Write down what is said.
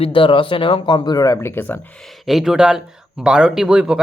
বিদ্যা রসায়ন এবং কম্পিউটার অ্যাপ্লিকেশান। এই টোটাল 12টি বই প্রকাশ।